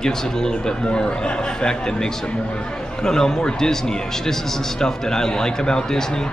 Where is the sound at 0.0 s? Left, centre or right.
Centre.